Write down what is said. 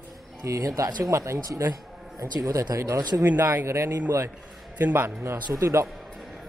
Thì hiện tại trước mặt anh chị đây, anh chị có thể thấy đó là chiếc Hyundai Grand i10 phiên bản số tự động.